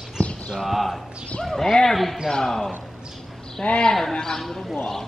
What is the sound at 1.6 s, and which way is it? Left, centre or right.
Speech, centre.